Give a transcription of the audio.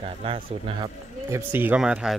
กาศล่าสุดนะครับ FC ก็มาถ่าย